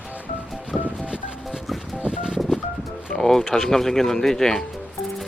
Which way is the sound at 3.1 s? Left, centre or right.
Centre.